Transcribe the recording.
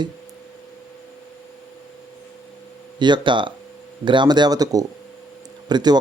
ఈ యొక్క గ్రామ దేవతకు ప్రతి